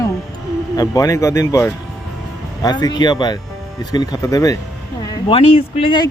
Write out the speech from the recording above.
আর বনি কদিন পর আজকে কি আবার স্কুল খাতা দেবে? বনি স্কুলে যায়।